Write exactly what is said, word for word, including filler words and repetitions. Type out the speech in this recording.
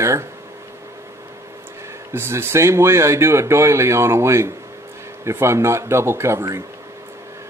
There. This is the same way I do a doily on a wing if I'm not double covering.